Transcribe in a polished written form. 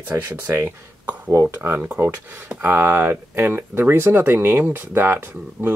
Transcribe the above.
I should say, quote unquote. And the reason that they named that